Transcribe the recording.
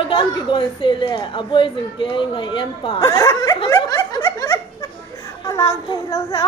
Program kigon se le, aboi jing kei ngai em pa. Alang thei lou se.